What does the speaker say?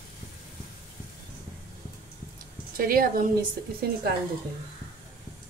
चलिए अब हम इसे निकाल देते हैं।